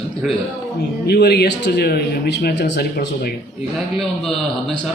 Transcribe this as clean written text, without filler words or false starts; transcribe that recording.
ಅಂತ ಹೇಳಿದ್ದಾರೆ. ಈವರೆಗೆ ಎಷ್ಟು ಮಿಸ್ ಮ್ಯಾಚನ್ನು ಸರಿಪಡಿಸೋದಾಗಿದೆ? ಈಗಾಗಲೇ ಒಂದು 15,000.